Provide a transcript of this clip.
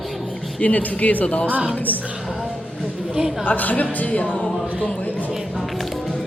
얘네 두 개에서 나왔으면 좋겠어. 그 무게가. 아, 가볍지. 아, 무거운 거 했지. 무게가.